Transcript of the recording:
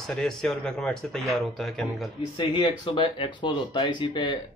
रेत से और बेक्रोमेट से तैयार होता है केमिकल। इससे ही एक्सपोज होता है, इसी पे।